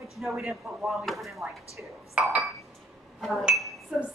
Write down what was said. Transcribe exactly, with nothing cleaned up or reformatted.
But you know, we didn't put one, we put in like two. So, uh, some.